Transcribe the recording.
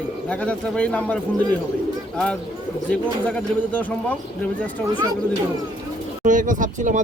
ঢাকা যাত্রাবাড়ি নাম্বারে ফোন দিলেই হবে। আর যে কোনো জায়গায় ডেলিভারি দেওয়া সম্ভব, ডেলিভারি চার্জটা অবশ্যই আপনাদের দিতে হবে। একটা সাপচিলা।